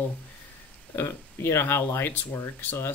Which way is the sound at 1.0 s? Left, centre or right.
Left.